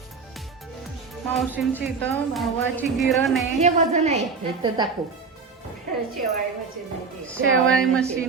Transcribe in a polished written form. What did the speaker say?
मावशींची इथं गव्हाची गिरण आहे. हे वजन आहे, हे तर दाखव. शेवाई मशीन.